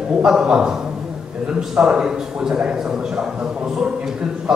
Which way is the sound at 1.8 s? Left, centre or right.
Centre.